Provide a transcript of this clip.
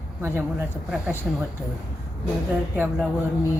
माझ्या मुलाचं प्रकाशन होतं. मग जर टॅबलावर मी.